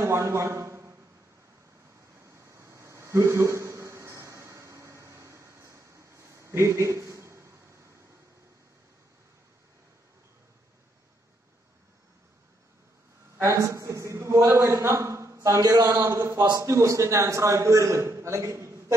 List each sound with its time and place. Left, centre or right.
0.0 s a man's voice: right
2.2 s a sound: right
13.4 s a man's voice: right